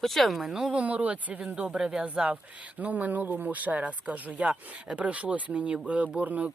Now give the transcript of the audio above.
Хоча в минулому році він добре в'язав. Ну, минулому, ще раз кажу, прийшлось мені борною.